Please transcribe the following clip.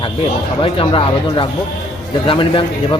থাকবে এবং সবাইকে আমরা আবেদন রাখবো যে গ্রামীণ ব্যাংক যেভাবে।